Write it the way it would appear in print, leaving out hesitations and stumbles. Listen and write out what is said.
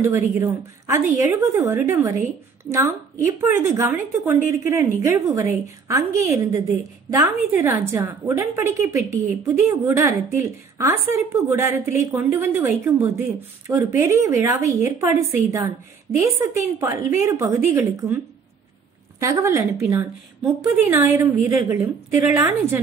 வருகிறோம். அது 70 வருடம் வரை நாம் இப்பொழுது கவனித்துக் கொண்டிருக்கிற நிகழ்வு வரை அங்கே இருந்தது. தாவீது ராஜா உடன்படிக்கை பெட்டியை புதிய கூடாரத்தில், ஆசரிப்பு கூடாரத்திலே கொண்டு வந்து வைக்கும்போது ஒரு பெரிய விழாவை ஏற்பாடு செய்தான். தேசத்தின் பல்வேறு பகுதிகளுக்கும் தகவல் அனுப்பினான். 30,000 வீரர்களும் திரளான